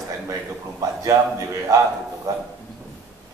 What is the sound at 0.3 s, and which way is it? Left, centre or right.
A man's voice, right.